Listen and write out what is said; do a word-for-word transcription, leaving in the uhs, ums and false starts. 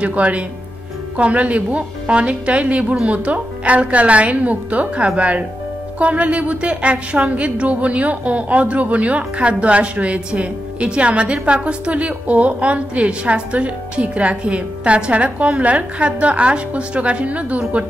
করে। কমলা লেবু অনেকটাই লেবুর মতো অ্যালকালাইন মুক্ত খাবার। কমলা লেবুতে একসঙ্গে দ্রবণীয় ও অদ্রবণীয় খাদ্য আঁশ রয়েছে। এটি আমাদের পাকস্থলী ও অন্ত্রের স্বাস্থ্য ঠিক রাখে। তাছাড়া কমলার খাদ্য আঁশ কোষ্ঠকাঠিন্য দূর করতে।